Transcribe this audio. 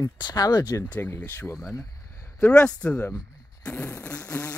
Intelligent Englishwoman. The rest of them.